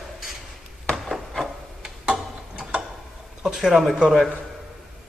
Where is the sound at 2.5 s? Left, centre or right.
Right.